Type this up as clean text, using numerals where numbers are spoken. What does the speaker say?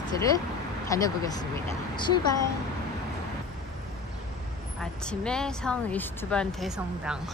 를 다녀보겠습니다. 출발! 아침에 성 이슈트반 대성당.